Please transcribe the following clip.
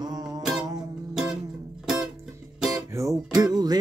Hope you.